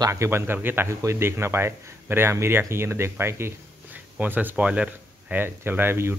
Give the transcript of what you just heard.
आंखें बंद करके, ताकि कोई देख ना पाए, मेरी आंखें ये ना देख पाए कि कौन सा स्पॉइलर है चल रहा है अभी।